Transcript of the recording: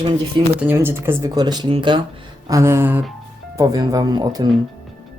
Będzie film, bo to nie będzie taka zwykła roślinka, ale powiem wam o tym.